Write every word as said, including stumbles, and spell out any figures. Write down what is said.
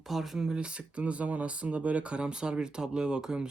Parfüm böyle sıktığınız zaman aslında böyle karamsar bir tabloya bakıyormuşsunuz.